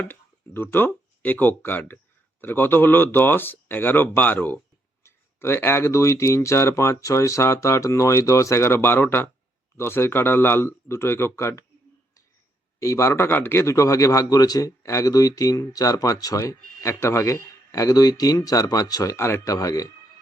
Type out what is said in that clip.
দুটো একক কার্ড। তাহলে কত হলো? 10, 11, 12। তাহলে 1, 2, 3, 4, 5, 6, 7, 8, 9, 10, 11, 12টা। 10-এর কার্ড আর লাল দুটো একক কার্ড। এই 12টা কার্ডকে দুটো ভাগে ভাগ করেছে, 1, 2, 3, 4, 5, 6 একটা ভাগে, 1, 2, 3, 4, 5, 6 আর একটা ভাগে।